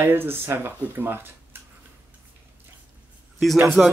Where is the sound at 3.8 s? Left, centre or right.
Centre.